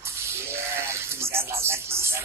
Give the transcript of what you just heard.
ये झिंगा लाला झिंगा।